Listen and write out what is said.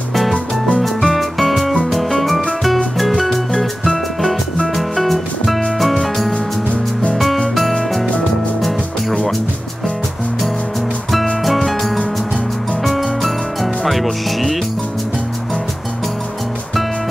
Allez, mon chichi.